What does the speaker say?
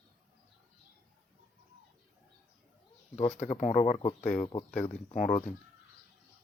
10 থেকে 15 বার করতে হবে প্রত্যেক দিন, 15 দিন।